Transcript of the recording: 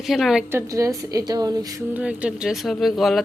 এখানে আরেকটা ড্রেস, এটা অনেক সুন্দর একটা ড্রেস হবে, গলা।